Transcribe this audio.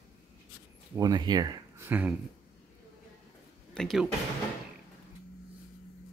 Want to hear. Thank you.